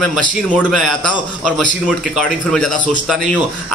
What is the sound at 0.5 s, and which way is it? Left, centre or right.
A man's voice, centre.